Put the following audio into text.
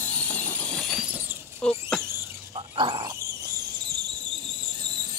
Oh.